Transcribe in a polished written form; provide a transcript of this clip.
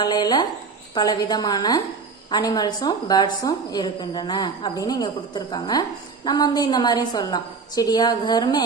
பல விதமான அனிமல்ஸும் பேர்ட்ஸும் இருக்கின்றன அப்படின்னு இங்கே கொடுத்துருக்காங்க. நம்ம வந்து இந்த மாதிரி சொல்லலாம். சிடியா கர்.